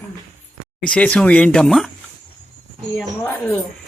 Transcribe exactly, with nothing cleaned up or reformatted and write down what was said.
విశేషం ఏంటమ్మా? ఈ అమ్మవారు.